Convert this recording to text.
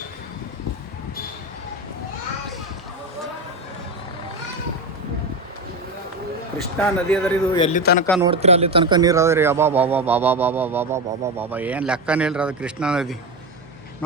ಕೃಷ್ಣಾ ನದಿ ಅದ ರೀ ಇದು. ಎಲ್ಲಿ ತನಕ ನೋಡ್ತೀರಿ ಅಲ್ಲಿ ತನಕ ನೀರು ಅದ ರೀ. ಅಬಾ ಬಾಬಾ ಬಾಬಾ ಬಾಬಾ ಬಾಬಾ ಬಾಬಾ ಬಾಬಾ, ಏನು ಲೆಕ್ಕನೇ ಇಲ್ರಿ ಅದು ಕೃಷ್ಣಾ ನದಿ.